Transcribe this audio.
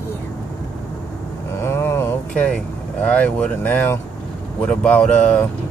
Yeah. Oh, okay. All right. What now? What about?